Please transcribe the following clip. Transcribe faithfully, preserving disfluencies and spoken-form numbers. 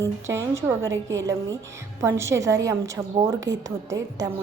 Change वगैरे केलं मी, पण शेजारी आमच्या बोर घेत होते, त्यामुळे.